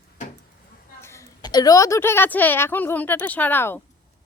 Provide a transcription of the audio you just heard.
রোদ উঠে গেছে, এখন ঘুমটাটা সরাও।